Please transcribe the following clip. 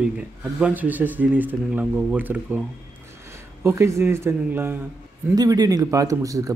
Advance wishes genius தங்கங்களா உங்கள் ஒவ்வொருத்தருக்கும். Okay genius தங்கங்களா, இந்த வீடியோ நீங்கள் பார்த்து முடிச்சதுக்கு.